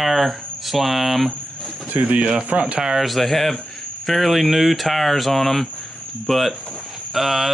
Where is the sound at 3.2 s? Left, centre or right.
Centre.